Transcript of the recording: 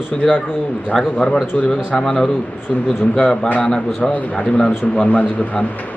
सुधिराको झाको घरबाट चोरी भएको सामानहरू सुनको झुम्का 12 आनाको छ, घाँटीमा लाउने सुनको हनुमानजीको थान।